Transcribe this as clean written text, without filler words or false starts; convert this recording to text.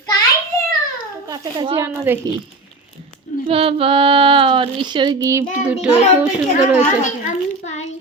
কাছাকাছি আনো দেখি। বাবা, অনিশের গিফট দুটো খুব সুন্দর হয়েছে। আমি পারি।